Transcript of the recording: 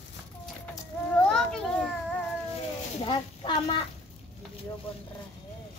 रोक लिया। धक्का वीडियो बन रहा है।